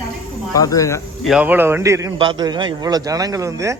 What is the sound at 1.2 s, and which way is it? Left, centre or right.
A man's voice, centre.